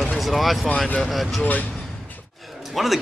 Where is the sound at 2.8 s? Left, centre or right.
Centre.